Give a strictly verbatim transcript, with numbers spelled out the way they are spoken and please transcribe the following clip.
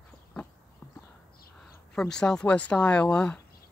From southwest Iowa.